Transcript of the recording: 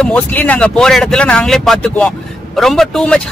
Mostly நாங்க போற இடத்துல நாங்களே பாத்துக்குவோம். ரொம்ப டூ மச்.